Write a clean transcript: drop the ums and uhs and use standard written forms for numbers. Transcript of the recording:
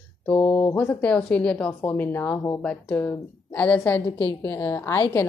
तो हो सकता है Australia top 4 में ना हो, but as I said कि I can.